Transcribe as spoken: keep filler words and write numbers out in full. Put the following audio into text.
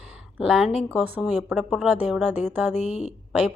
Landing కోసం ఎప్పుడెప్పుడు రా దేవుడా దిగుతుంది పై.